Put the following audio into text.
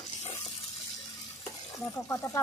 দেখো কতটা।